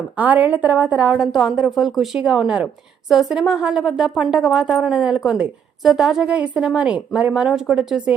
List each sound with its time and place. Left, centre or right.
0.2 s a woman's voice: right
1.2 s a woman's voice: centre
7.4 s a woman's voice: centre